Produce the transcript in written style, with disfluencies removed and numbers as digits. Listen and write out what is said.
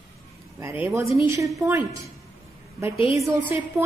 Where A was initial point, but A is also a point.